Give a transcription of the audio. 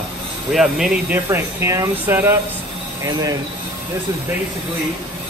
We have many different cam setups, and then this is basically